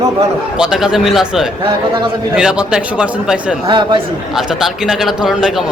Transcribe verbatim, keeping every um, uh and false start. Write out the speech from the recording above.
খুব ভালো। কথা কাজে মিল আছে? হ্যাঁ, কথা কাজে মিল আছে। নিরাপত্তা একশো পার্সেন্ট পাইছেন? হ্যাঁ, পাইছি। আচ্ছা, তার কেনাকাটার ধরনটা কেমন?